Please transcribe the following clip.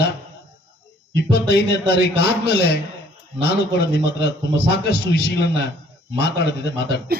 25ನೇ ತಾರೀಕು ಆದ್ಮೇಲೆ ನಾನು ಕೂಡ ನಿಮ್ಮ ಹತ್ರ ತುಂಬಾ ಸಾಕಷ್ಟು ವಿಷಯಗಳನ್ನ ಮಾತಾಡ್ತಿದ್ದೆ, ಮಾತಾಡ್ತೀನಿ.